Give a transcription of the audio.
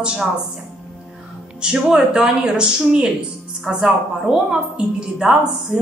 Продолжался. «Чего это они расшумелись?» – сказал Паромов и передал сыну.